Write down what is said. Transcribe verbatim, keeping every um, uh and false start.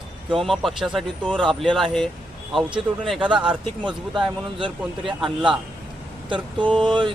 किंवा मग पक्षासाठी तो राबलेला आहे. अवचित उठून एखादा आर्थिक मजबूत आहे म्हणून जर कोणतरी आणला तर तो.